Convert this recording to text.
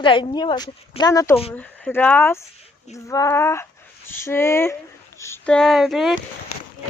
Dobra, nie ma. Granatowy. Raz, dwa, trzy, cztery.